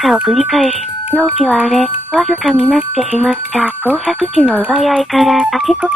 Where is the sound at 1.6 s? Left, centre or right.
Centre.